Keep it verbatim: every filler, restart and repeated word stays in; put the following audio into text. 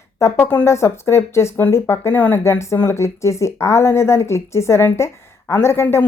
తప్పకుండా సబ్స్క్రైబ్ చేసుకోండి. పక్కనే ఉన్న గంట సింబల్ క్లిక్ చేసి ఆల్ అనే దాన్ని క్లిక్ చేశారంటే అందరికంటే.